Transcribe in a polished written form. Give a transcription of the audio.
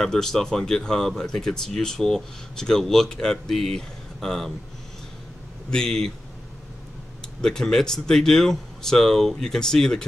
Have their stuff on GitHub. I think it's useful to go look at the commits that they do. So you can see the